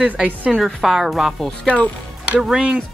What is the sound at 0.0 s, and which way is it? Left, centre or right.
Speech, right.